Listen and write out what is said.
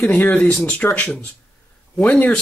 You can hear these instructions. When you're